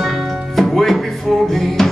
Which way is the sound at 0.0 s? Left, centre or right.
Centre.